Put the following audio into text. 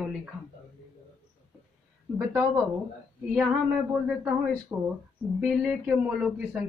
लिखा? बताओ बाबू, यहाँ मैं बोल देता हूँ इसको विलेय के मोलों की संख्या।